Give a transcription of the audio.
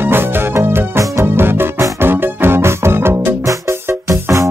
(no speech)